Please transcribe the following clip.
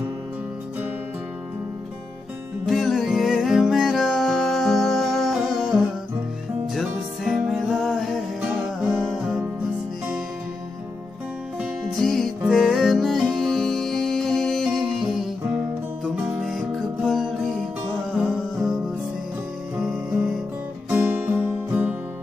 दिल ये मेरा जब से मिला है आपसे, जीते नहीं तुम एक पल भी ख्वाब से।